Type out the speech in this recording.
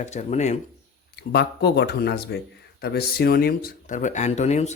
মানে বাক্য গঠন আসবে, তারপরে সিনোনিমস, তারপর অ্যান্টোনিমস।